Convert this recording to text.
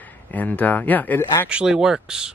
And yeah, it actually works.